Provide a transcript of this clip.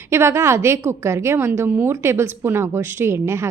ಇವಾಗ ಅದೇ ಕುಕ್ಕರ್ಗೆ ಒಂದು 3 ಟೇಬಲ್ ಸ್ಪೂನ್ ಆಗುವಷ್ಟು ಎಣ್ಣೆ.